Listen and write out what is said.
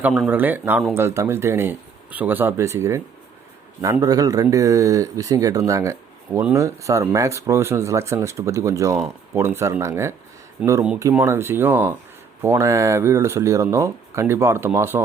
வணக்கம் நண்பர்களே, நான் உங்கள் தமிழ் தேனி சுகசா பேசுகிறேன். நண்பர்கள் ரெண்டு விஷயம் கேட்டிருந்தாங்க. ஒன்று, sir maths provisional selection list பற்றி கொஞ்சம் போடுங்க சார்னாங்க. இன்னொரு முக்கியமான விஷயம், போன வீடியோவில் சொல்லியிருந்தோம், கண்டிப்பாக அடுத்த மாதம்.